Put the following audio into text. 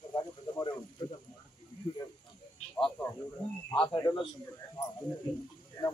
దాకా పెద్ద మోరే ఉంది. వాస్తవం. ఆ సైడ్.